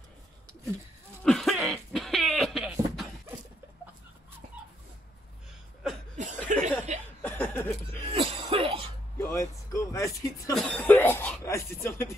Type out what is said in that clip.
Ja, jetzt komm, reiß dich zusammen. Reiß dich zusammen.